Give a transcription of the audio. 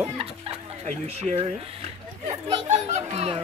Are you sharing? No.